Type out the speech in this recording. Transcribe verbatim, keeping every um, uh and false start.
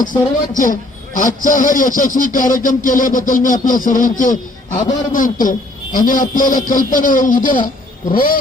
सर्वांचे आजचा हा यशस्वी कार्यक्रम केल्याबद्दल मी आपल्या सर्वांचे आभार मानतो आणि आपल्याला कल्पना आहे, उद्या रोज.